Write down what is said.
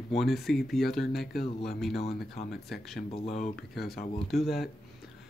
Want to see the other NECA? Let me know in the comment section below because I will do that.